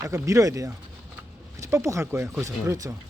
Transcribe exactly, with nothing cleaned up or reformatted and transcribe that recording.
약간 밀어야 돼요. 그치, 뻑뻑할 거예요. 거기서. 응. 그렇죠.